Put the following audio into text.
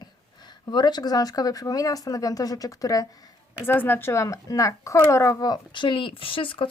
Woreczek zalążkowy, przypominam, stanowią te rzeczy, które zaznaczyłam na kolorowo, czyli wszystko,